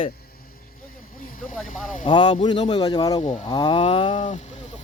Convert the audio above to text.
여기 물이 넘어가지 말라고. 아, 물이 넘어가지 말라고. 아. 그리고 또.